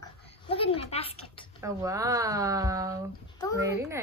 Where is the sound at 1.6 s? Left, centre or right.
Centre.